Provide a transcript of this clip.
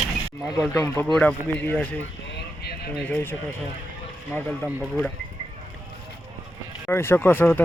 મોગલધામ ભગુડા પૂગી ગયા છે. તમે જોઈ શકો છો, મોગલધામ ભગુડા જોઈ શકો છો.